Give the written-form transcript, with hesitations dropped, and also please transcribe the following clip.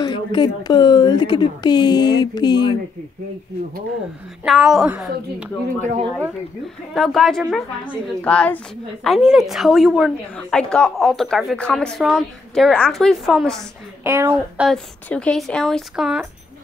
Good boy, look at the baby. Now, So you didn't get a hold of her? Now, guys, remember, guys, I need to tell you where I got all the Garfield comics from. They were actually from a suitcase, Annalie Scott.